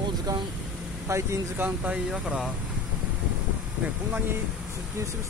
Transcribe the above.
の時間、退勤時間帯だから、ね、こんなに出勤してる。